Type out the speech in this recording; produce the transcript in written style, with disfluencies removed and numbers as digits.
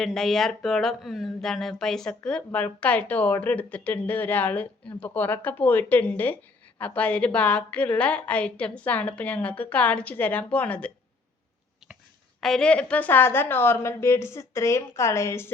5000 റുപ്യോളം എന്താണ് പൈസക്ക് ബൾക്കായിട്ട് ഓർഡർ എടുത്തിട്ടുണ്ട് ഒരാൾ. അപ്പോൾ കുറേയൊക്കെ പോയിട്ടുണ്ട്. അപ്പോൾ അതിൽ ബാക്കിയുള്ള ഐറ്റംസാണ് ഇപ്പോൾ ഞങ്ങൾക്ക് കാണിച്ചു തരാൻ പോണത്. അതിൽ ഇപ്പോൾ സാധാ നോർമൽ ബീഡ്സ് ഇത്രയും കളേഴ്സ്.